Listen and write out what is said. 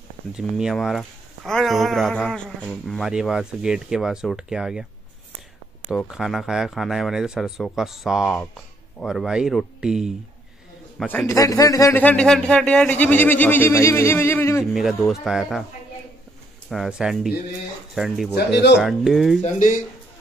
जिम्मी हमारा सो रहा था, हमारी आवाज़ से गेट के आवाज़ से उठ के आ गया। तो खाना खाया, खाना बने थे सरसों का साग और भाई रोटी। जिम्मी का दोस्त आया था, सैंडी, सैंडी बोलते हैं, सैंडी।